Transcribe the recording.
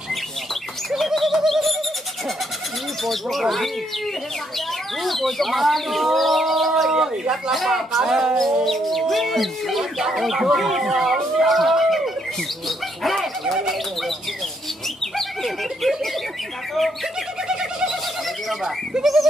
Ih, pojok lagi. Pojok mati. Lihat lapangan. Pojok.